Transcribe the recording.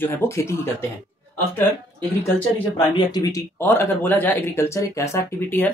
जो है वो खेती ही करते हैं। After agriculture is a primary activity, और अगर बोला जाए एग्रीकल्चर एक ऐसा एक्टिविटी है।